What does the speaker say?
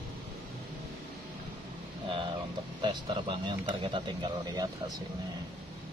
Ya, untuk tes terbangnya ntar kita tinggal lihat hasilnya.